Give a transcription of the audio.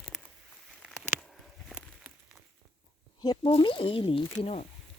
เห็ดบ่มีอีหลีพี่น้อง